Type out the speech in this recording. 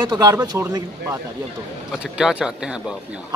कगार पे छोड़ने की बात आ रही है अब तो। अच्छा, क्या चाहते हैं अब आप यहाँ?